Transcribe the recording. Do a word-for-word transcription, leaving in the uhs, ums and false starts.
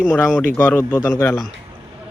মোটামুটি ঘর উদ্বোধন করালাম।